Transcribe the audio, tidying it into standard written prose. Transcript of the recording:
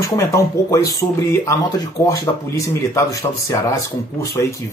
Vamos comentar um pouco aí sobre a nota de corte da Polícia Militar do Estado do Ceará, esse concurso aí que